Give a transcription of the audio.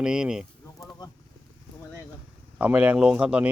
นี้นี่ ลงก็ลงก็ ลงมาแรกก็ เอาแม่แรงลงครับตอนนี้